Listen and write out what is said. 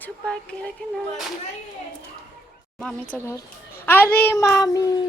छुपा के रखना. मामीचं घर. अरे मामी.